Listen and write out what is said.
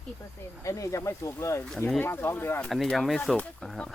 กี่เปอร์เซ็นต์ ไอ้นี่ยังไม่สุกเลย อันนี้ ประมาณ2 เดือน อันนี้ยังไม่สุกนะครับ